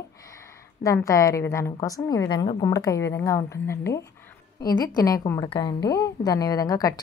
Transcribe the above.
దాని తయారీ విధానం కోసం ఈ విధంగా గుమ్మడికాయ ఈ విధంగా ఉంటుందండి. ఇది తినే గుమ్మడికాయ అండి. దాన్ని ఈ విధంగా కట్